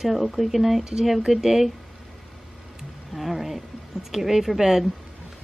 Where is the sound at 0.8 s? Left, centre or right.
Right.